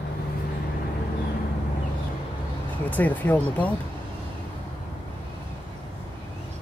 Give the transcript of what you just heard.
You can see the fuel in the bulb.